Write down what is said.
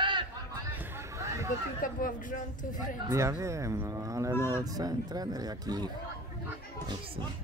Jego piłka była w grze, on tu w ręce. Ja wiem, no ale no ten trener jaki opcji.